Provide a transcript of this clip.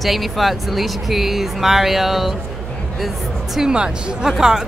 Jamie Foxx, Alicia Keys, Mario. There's too much. I can't.